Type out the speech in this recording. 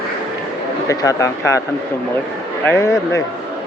มีแต่ชาวต่างชาติท่านผู้ชมเอ้ย เต็มเลย